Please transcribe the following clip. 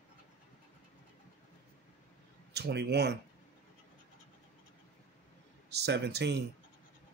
21, 17.